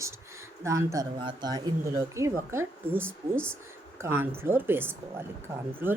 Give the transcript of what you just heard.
దాని తర్వాత ఇందులోకి ఒక 2 స్పూన్స్ కార్న్ఫ్లోర్ వేసుకోవాలి. కార్న్ఫ్లోర్.